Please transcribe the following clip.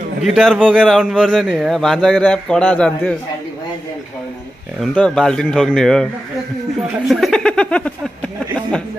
Guitar बोकेर आउनुपर्छ नि, यहाँ भान्साको ऱ्याप कडा जान्थ्यो। हुन त बाल्टिन ठोक्ने हो।